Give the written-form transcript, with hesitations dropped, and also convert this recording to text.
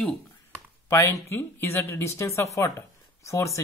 Point Q is at a distance of what? 4 cm.